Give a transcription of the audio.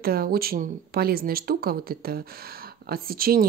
Это очень полезная штука, вот это отсечение.